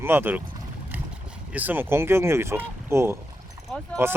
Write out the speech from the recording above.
엄마들 있으면 공격력이 좋고. 왔어.